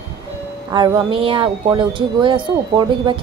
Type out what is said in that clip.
আৰু আমি এয়া ওপৰলৈ উঠি গৈ আছোঁ। ওপৰতো কিবা।